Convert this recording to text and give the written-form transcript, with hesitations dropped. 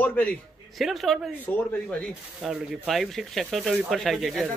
100 روپے دی۔ صرف 100 روپے دی؟ 100 روپے دی بھاجی۔ آ لو جی، 5 6 XL توں وی اپر سائز ہے جی۔